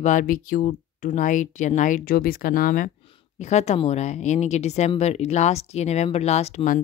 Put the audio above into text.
Barbecue to night या night जो भी इसका नाम है, ये ख़त्म हो रहा है, यानी कि दिसंबर लास्ट या नवंबर लास्ट मंथ।